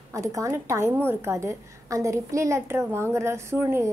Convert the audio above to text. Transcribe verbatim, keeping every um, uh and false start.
அதுக்கான டைமும் இருக்காது. அந்த ரிப்ளை லெட்டரை வாங்குகிற சூழ்நிலை.